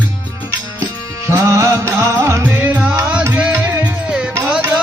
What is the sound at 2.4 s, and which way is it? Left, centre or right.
Music, right.